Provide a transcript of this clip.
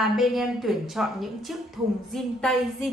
Bên em tuyển chọn những chiếc thùng zin Tây, zin.